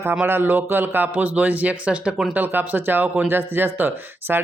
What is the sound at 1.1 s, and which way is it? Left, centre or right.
Speech, right.